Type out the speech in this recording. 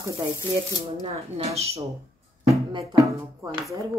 Da ih lijepimo na našu metalnu konzervu.